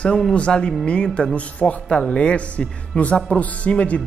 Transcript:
Nos alimenta, nos fortalece, nos aproxima de